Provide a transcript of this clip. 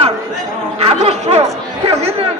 আদর্শ প্রেসিডেন্ট।